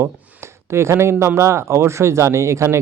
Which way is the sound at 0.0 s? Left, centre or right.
Right.